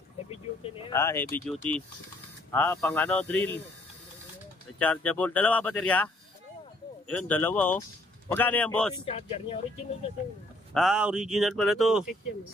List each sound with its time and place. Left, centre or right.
0.3 s a sound: centre
0.9 s speech: centre
4.7 s speech: centre
7.1 s speech: centre
9.0 s speech: left
10.7 s speech: centre